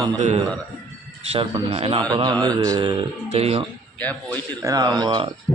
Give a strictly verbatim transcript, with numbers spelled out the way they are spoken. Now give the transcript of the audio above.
வந்து ஷேர் பண்ணுங்கள். ஏன்னா அப்போ தான் வந்து இது தெரியும். ஏன்னா.